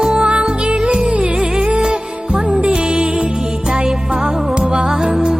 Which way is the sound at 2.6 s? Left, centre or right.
Right.